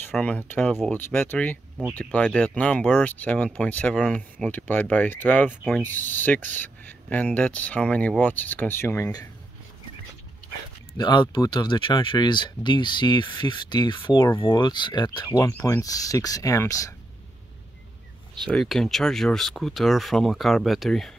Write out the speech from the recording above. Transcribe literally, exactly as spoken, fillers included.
From a twelve volts battery, multiply that number, seven point seven multiplied by twelve point six, and that's how many watts it's consuming. The output of the charger is D C fifty-four volts at one point six amps. So you can charge your scooter from a car battery.